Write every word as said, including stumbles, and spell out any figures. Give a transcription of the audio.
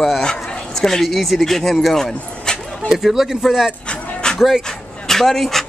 Uh, it's gonna be easy to get him going. If you're looking for that great buddy,